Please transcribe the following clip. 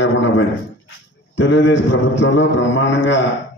లేకుండా పోయింది. తెలుగుదేశం ప్రభుత్వంలో బ్రహ్మాండంగా.